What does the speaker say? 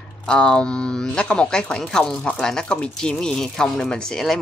Nó có một cái khoảng không hoặc là nó có bị chim cái gì hay không thì mình sẽ lấy.